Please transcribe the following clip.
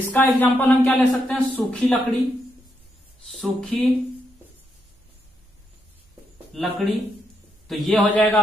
इसका एग्जाम्पल हम क्या ले सकते हैं, सूखी लकड़ी, सूखी लकड़ी, तो ये हो जाएगा।